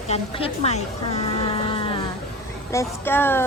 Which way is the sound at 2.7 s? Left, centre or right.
Centre.